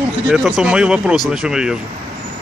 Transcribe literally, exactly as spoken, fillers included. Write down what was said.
Это то мои вопросы, на чем я езжу.